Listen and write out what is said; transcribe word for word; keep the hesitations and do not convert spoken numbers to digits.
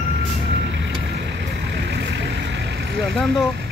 Sigo andando.